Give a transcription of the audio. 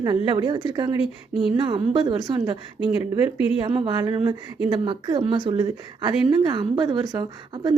நல்லபடியாக வச்சுருக்காங்கடி. நீ இன்னும் 50 வருஷம் இந்த நீங்கள் ரெண்டு பேரும் பிரியாமல் வாழணும்னு இந்த மக்கு அம்மா சொல்லுது. அது என்னங்க 50 வருஷம்? அப்போ இந்த